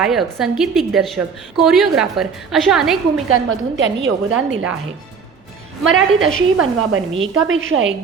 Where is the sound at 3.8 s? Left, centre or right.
Right.